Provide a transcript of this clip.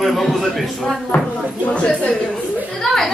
Я могу запеть, что? Давай.